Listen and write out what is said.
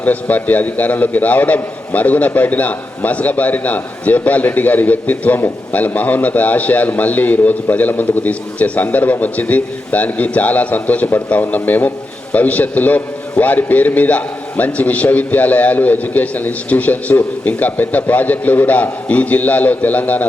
Congress party అధికారంలోకి రావడం, మరుగున పడిన మసకబారిన జైపాల్ రెడ్డి గారి వ్యక్తిత్వము, మళ్ళీ మహోన్నత ఆశయాలు మళ్ళీ ఈ రోజు ప్రజల ముందుకు తీసుకొచ్చే సందర్భం వచ్చింది. దానికి చాలా సంతోషపడతా ఉన్నాం మేము. భవిష్యత్తులో వారి పేరు మీద మంచి విశ్వవిద్యాలయాలు, ఎడ్యుకేషనల్ ఇన్స్టిట్యూషన్స్, ఇంకా పెద్ద ప్రాజెక్టులు కూడా ఈ జిల్లాలో, తెలంగాణ.